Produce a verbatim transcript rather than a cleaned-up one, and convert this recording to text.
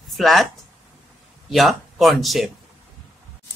Flat या corn shape.